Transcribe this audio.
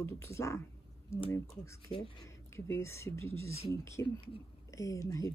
Produtos lá, não lembro qual que é, que veio esse brindezinho aqui na revista.